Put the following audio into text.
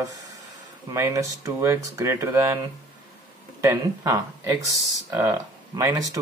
minus 2x greater than 10, x minus 2.